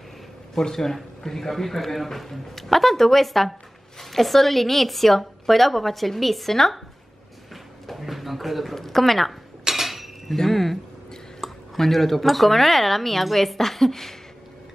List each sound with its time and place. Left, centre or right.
0.6 s a woman's voice: centre
7.9 s a sound: centre
8.7 s a woman's voice: centre
9.7 s cutlery: centre
10.3 s a woman's voice: centre